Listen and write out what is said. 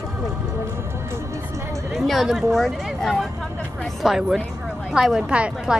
Wait, what is it called? No, the board. Plywood. Plywood.